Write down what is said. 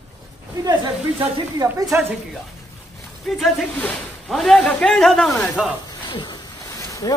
پیچھے چھک، پیچھا چھکیا، پیچھا چھکیا۔ پیچھا چھکیا۔ ہاں، ݙیکھ، کیجھا داݨا ہے صاحب۔ اے